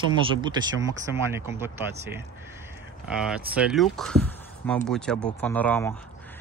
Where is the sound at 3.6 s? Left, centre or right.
Centre.